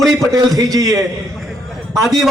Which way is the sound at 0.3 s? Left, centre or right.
Right.